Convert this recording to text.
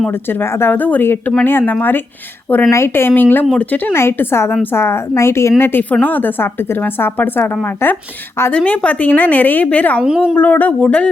முடிச்சிருவேன். அதாவது ஒரு 8 மணி அந்த மாதிரி ஒரு நைட் டைமிங்கில் முடிச்சுட்டு நைட்டு சாதம் நைட்டு என்ன டிஃபனோ அதை சாப்பிட்டுக்கிருவேன். சாப்பாடு சாப்பிட மாட்டேன். அதுவுமே பார்த்திங்கன்னா நிறைய பேர் அவங்கவுங்களோட உடல்.